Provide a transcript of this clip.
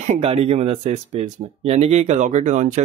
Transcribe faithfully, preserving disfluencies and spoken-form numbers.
गाड़ी की मदद से स्पेस में, यानी कि एक रॉकेट लॉन्चर।